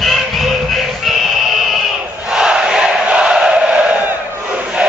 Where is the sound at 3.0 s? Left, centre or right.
Centre.